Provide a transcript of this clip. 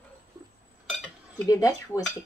Тебе дать хвостик?